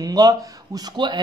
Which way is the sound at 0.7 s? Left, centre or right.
Right.